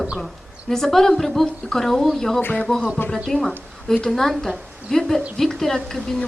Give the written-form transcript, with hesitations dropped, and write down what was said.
Незабаром прибув і караул його бойового побратима, лейтенанта Віктора.